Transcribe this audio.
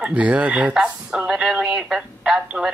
Yeah, that's literally